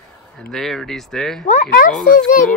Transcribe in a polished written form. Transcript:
And there it is there. What else is in